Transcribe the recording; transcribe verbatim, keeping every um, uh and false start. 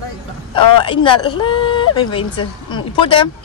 Ờ, anh nalh hle mai vawiin chu. I phur tem.